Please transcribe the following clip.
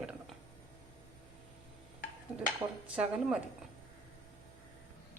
ഇടണം. ഇത് കുറച്ചകലം മതി.